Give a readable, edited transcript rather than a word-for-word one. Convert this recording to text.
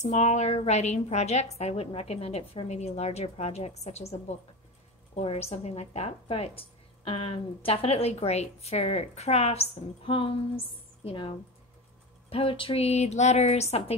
Smaller writing projects. I wouldn't recommend it for maybe larger projects such as a book or something like that, but definitely great for crafts and poems, you know, poetry, letters, something.